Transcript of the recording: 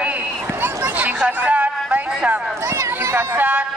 Sheikh Hassan Maisam, Sheikh Hassan.